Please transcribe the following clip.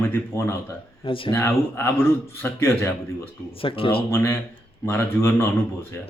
Phone આવતા. અને આવું આ બધું શક્ય છે, આ બધી વસ્તુઓ. શક્ય. પણ આવું મને મારા જીવનનો અનુભવ છે.